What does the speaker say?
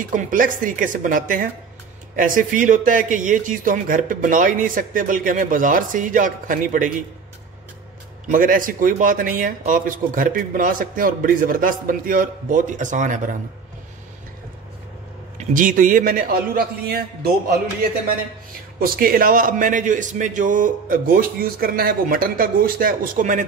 Complex तरीके से बनाते हैं। ऐसे फील होता है कि ये चीज़ तो हम घर पे बना ही नहीं सकते, बल्कि हमें बाज़ार से ही जाकर खानी पड़ेगी। मगर ऐसी कोई बात नहीं है, आप इसको घर पे भी बना सकते हैं और बड़ी ज़बरदस्त बनती है और बहुत ही आसान है बनाना। जी तो ये मैंने आलू रख लिए हैं, 2 आलू लिए थे मैंने। उसके अलावा अब मैंने जो इसमें जो गोश्त यूज़ करना है वो मटन का गोश्त है, उसको मैंने।